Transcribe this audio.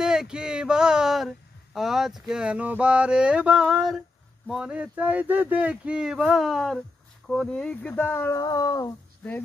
দেখিবার, আজ কেন বারে বার মনে চাইতে দেখিবার, ক্ষণিক দাঁড়াও।